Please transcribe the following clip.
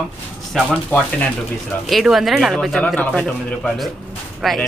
749 rupees రా. 749 రూపాయలు. 749 రూపాయలు. రైట్.